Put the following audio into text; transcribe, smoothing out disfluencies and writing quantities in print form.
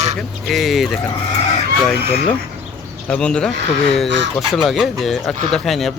দেখেন, এই দেখেন ফ্লাইং করলো। আর বন্ধুরা, খুবই কষ্ট লাগে যে একটু দেখায়নি।